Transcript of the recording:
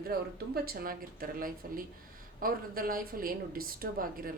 ಅವರು ತುಂಬ ಚೆನ್ನಾಗಿರ್ತಾರೆ ಲೈಫಲ್ಲಿ. ಅವ್ರದ್ದು ಲೈಫಲ್ಲಿ ಏನು ಡಿಸ್ಟರ್ಬ್ ಆಗಿರಲ್ಲ.